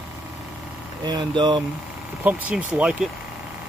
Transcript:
And the pump seems to like it.